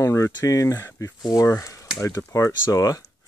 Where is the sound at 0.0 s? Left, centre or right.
Left.